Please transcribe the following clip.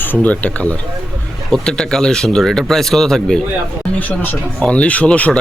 সুন্দর একটা কালার, প্রত্যেকটা কালার সুন্দর। এটা প্রাইস কত থাকবে? অনলি 1600 টাকা। অনলি 1600।